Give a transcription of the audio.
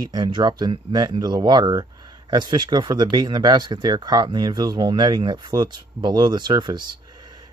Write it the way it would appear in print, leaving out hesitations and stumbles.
And drop the net into the water. As fish go for the bait in the basket, they are caught in the invisible netting that floats below the surface.